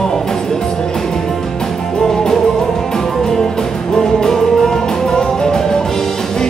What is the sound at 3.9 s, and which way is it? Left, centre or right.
Music, centre.